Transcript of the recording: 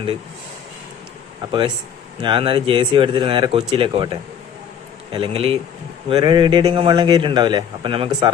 അപ്പോൾ ഗൈസ്, ഞാൻ എന്നാലും JCB എടുത്തിട്ട് നേരെ കൊച്ചിയിലേക്ക് പോട്ടെ, അല്ലെങ്കിൽ വേറെ എവിടെയെങ്കിലും വെള്ളം കയറ്റിട്ടുണ്ടാവില്ലേ. അപ്പം നമുക്ക്.